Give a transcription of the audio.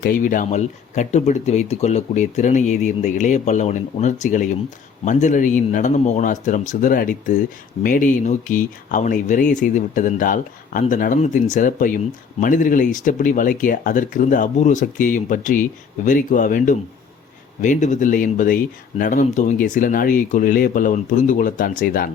கைவிடாமல் கட்டுப்படுத்தி வைத்துக் கொள்ளக்கூடிய திறனை எய்தியிருந்த இளைய பல்லவனின் உணர்ச்சிகளையும் மஞ்சளழகியின் நடன மோகனாஸ்திரம் சிதற அடித்து மேடையை நோக்கி அவனை விரைய செய்து விட்டதென்றால் அந்த நடனத்தின் சிறப்பையும் மனிதர்களை இஷ்டப்படி வளைக்க அதற்கிருந்த அபூர்வ சக்தியையும் பற்றி விவரிக்கவா வேண்டும்? வேண்டுவதில்லை என்பதை நடனம் துவங்கிய சில நாழிகைக்குள் இளைய பல்லவன் புரிந்து கொள்ளத்தான் செய்தான்.